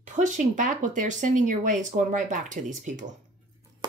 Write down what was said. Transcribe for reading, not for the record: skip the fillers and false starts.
Pushing back what they're sending your way is going right back to these people.